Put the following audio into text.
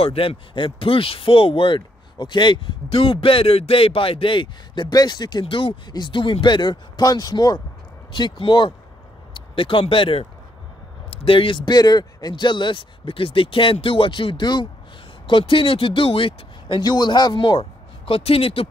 Them and push forward. Okay? Do better day by day. The best you can do is doing better. Punch more, kick more, become better. They're just bitter and jealous because they can't do what you do. Continue to do it and you will have more. Continue to